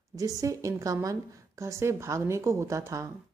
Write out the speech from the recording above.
जिससे इनका मन घर से भागने को होता था।